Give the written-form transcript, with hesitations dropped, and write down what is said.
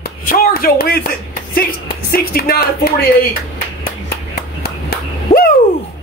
Sharjah wins it 69-48. Woo!